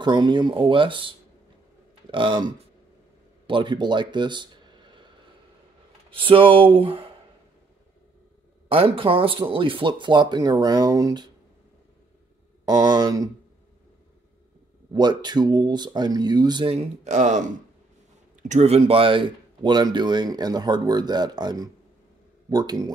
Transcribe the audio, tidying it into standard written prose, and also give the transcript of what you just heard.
ChromiumOS. A lot of people like this. So I'm constantly flip-flopping around on what tools I'm using, driven by what I'm doing and the hardware that I'm working